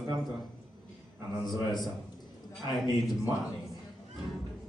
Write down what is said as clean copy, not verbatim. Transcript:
Музыканта. Она называется I Need Money.